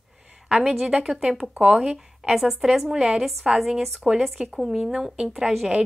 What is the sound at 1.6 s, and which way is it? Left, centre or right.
Speech, centre.